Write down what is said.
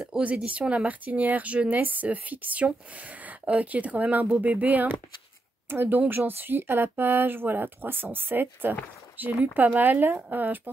Aux éditions La Martinière Jeunesse Fiction, qui est quand même un beau bébé, hein. Donc j'en suis à la page, voilà, 307. J'ai lu pas mal, je pense.